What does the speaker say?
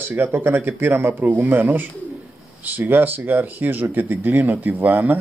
Σιγά, το έκανα και πείραμα προηγουμένως. Σιγά σιγά αρχίζω και την κλείνω τη βάνα.